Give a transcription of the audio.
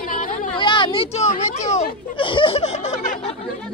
Yeah, me too, me too.